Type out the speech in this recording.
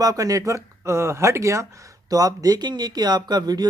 आपका नेटवर्क हट गया तो आप देखेंगे कि आपका वीडियो।